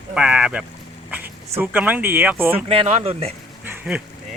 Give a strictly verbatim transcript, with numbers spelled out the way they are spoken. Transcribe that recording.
ปลาแบบ สุกกำลังดีครับผม สุกแน่นอนรุ่นเนี่ย